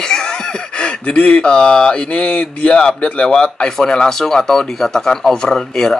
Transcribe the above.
Jadi ini dia update lewat iPhone-nya langsung atau dikatakan over air.